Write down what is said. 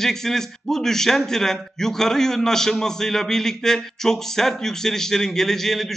Göreceksiniz. Bu düşen trend yukarı yönlü aşılmasıyla birlikte çok sert yükselişlerin geleceğini